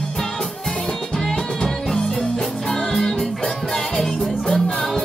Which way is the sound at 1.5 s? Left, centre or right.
Left.